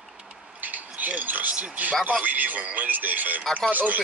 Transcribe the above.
But I can't. We leave on Wednesday, fam. I can't open.